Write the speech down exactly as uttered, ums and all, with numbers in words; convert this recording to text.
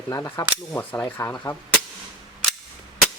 นัดนะครับ ลูกหมดสไลด์ค้างนะครับ